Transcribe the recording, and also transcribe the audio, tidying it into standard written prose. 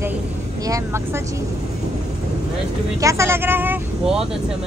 ये है मकसद जी, कैसा लग रहा है? बहुत अच्छा।